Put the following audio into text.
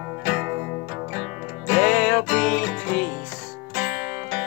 There'll be peace.